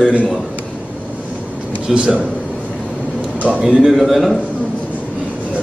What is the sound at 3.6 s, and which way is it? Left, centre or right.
Speech, centre.